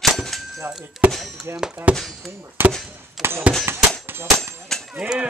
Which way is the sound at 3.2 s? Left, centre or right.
Right.